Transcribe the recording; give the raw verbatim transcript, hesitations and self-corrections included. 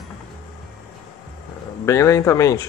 Bem lentamente.